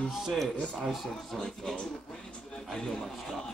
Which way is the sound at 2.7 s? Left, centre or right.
Centre.